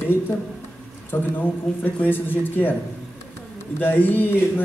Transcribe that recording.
Feita, só que não com frequência do jeito que era. E daí,